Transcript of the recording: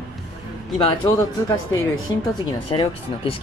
今ちょうど通過している新栃木の車両基地の景色。